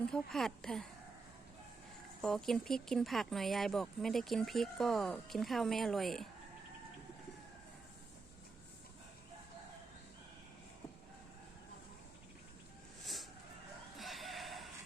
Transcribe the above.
ข้าวผัดค่ะ ขอกินพริกกินผักหน่อยยายบอกไม่ได้กินพริกก็กินข้าวไม่อร่อย